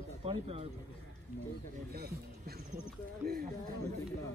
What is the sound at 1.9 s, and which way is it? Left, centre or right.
Speech, right.